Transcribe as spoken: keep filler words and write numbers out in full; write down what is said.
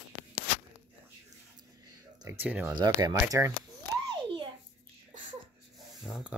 Take two new ones. Okay, my turn. Yay! Okay.